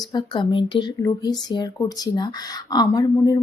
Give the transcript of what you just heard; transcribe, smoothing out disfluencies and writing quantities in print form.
বা কমেন্টের লোভে শেয়ার করছি না, আমার মনের।